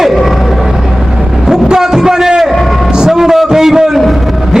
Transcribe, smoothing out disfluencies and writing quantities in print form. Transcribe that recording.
국가기관의 선거 개입은.